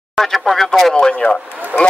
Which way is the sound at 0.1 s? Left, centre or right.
Centre.